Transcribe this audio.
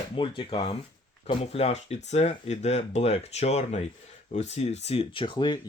Мультикам, камуфляж, і це іде black, чорний. Оці всі чехли.